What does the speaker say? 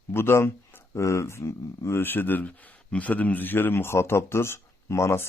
Bu da şeydir, müfred-i müzekkeri muhataptır. Manası.